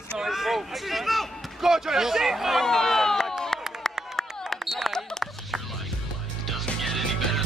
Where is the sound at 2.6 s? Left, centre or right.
Centre.